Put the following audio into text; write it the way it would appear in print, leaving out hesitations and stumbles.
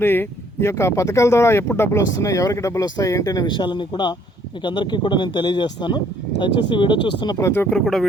ఈ యొక్క పథకాల ద్వారా ఎప్పుడు డబ్బులు వస్తున్నాయి, ఎవరికి డబ్బులు వస్తాయి, ఏంటి అనే విషయాలన్నీ కూడా మీకు అందరికీ కూడా నేను తెలియజేస్తాను. దయచేసి వీడియో చూస్తున్న ప్రతి ఒక్కరు కూడా.